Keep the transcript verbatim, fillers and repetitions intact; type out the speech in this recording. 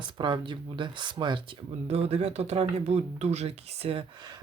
Справді буде смерть. До дев'ятого травня будуть дуже якісь е,